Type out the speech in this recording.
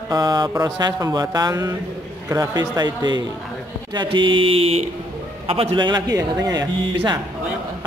Proses pembuatan grafis tie-dye. Ada di apa, diulangi lagi ya katanya ya? Bisa?